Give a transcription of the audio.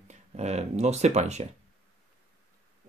No sypań się.